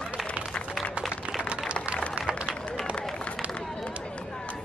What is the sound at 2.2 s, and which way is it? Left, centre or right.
Run, right.